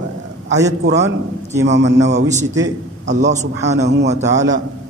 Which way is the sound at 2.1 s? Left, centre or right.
Right.